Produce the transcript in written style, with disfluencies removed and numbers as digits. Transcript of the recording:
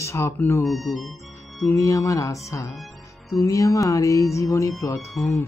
স্বপ্ন গো, তুমি আমার আশা, তুমি আমার এই জীবনে প্রথম।